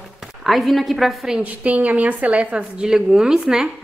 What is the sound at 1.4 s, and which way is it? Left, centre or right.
A woman's voice, right.